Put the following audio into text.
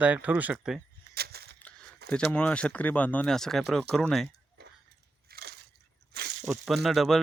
ठरू शकते. त्याच्यामुळं शेतकरी बांधवांनी असं काही प्रयोग करू नये. उत्पन्न डबल.